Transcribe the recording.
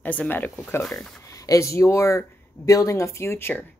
as a medical coder, as you're building a future.